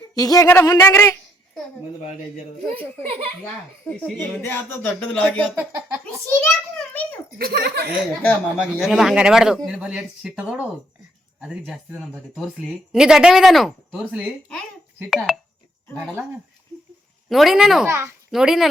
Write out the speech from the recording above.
ಈಗ ಹೆಂಗದ, ಮುಂದೆ ಹೆಂಗ್ರಿ? ಮುಂದೆ ಭಾಳ ಡೇಂಜರ್ ಅದ. ಇವಂದೇ ಆತ ದೊಡ್ಡದು ಲಾಗ್ ಇವತ್ತು. ಏ ಯಾಕ ಮಾಮಾಗ? ನೀವು ಹಂಗನೆ ಬಾರ್ದು. ನಿನ್ನ ಬಲ್ಲಿ ಎಷ್ಟು ಸಿಟ್ಟದೋಡು, ಅದಕ್ಕೆ ಜಾಸ್ತಿ ನಮ್ಮ ಬಲ್ಲಿ ತೋರಿಸ್ಲಿ. ನೀ ದೊಡ್ಡವಿದಾನು. ತೋರಿಸ್ಲಿ ಸಿಟ್ಟ ಬೇಡಲ್ಲ. ನೋಡಿ ನಾನು, ನೋಡಿ ನಾನು.